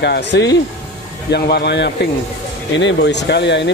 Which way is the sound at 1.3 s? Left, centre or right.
Left.